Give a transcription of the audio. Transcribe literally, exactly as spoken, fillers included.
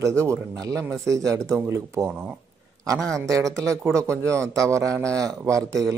ஒரு நல்ல மெசேஜ் அடுத்தவங்களுக்கு போகணும். ஆனால் அந்த இடத்துல கூட கொஞ்சம் தவறான வார்த்தைகளும்.